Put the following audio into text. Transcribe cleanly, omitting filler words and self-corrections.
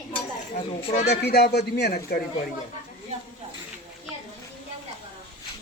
આ છોકરો દખી દા, બધી મહેનત કરવી પડી યાર.